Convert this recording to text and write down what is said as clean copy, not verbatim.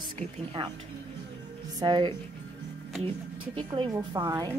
Scooping out. So you typically will find